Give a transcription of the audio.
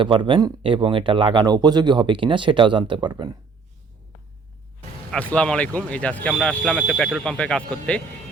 পারবেন এবং এটা লাগানো উপযোগী হবে কিনা সেটাও জানতে পারবেন। আসসালামু আলাইকুম। এই যে আজকে আমরা আসলাম একটা পেট্রোল পাম্পে কাজ করতে।